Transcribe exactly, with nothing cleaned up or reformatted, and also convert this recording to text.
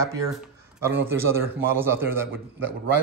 Happier. I don't know if there's other models out there that would that would rival.